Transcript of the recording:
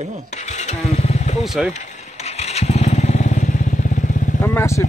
And also a massive